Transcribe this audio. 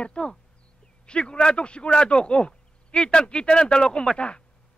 Siguradong sigurado ko. Kitang-kita ng dalawa kong mata.